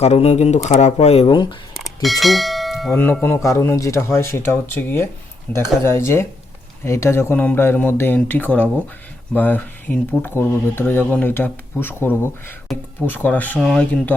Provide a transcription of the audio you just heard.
কারণেও কিন্তু খারাপ হয় এবং কিছু অন্য কোনো কারণে যেটা হয় সেটা হচ্ছে গিয়ে দেখা যায় যে এটা যখন আমরা এর মধ্যে এন্ট্রি করাবো বা ইনপুট করব, ভেতরে যখন এটা পুশ করব, পুশ করার সময় কিন্তু।